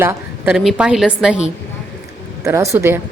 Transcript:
तर मी पाहिलंच नाही, तर असू द्या.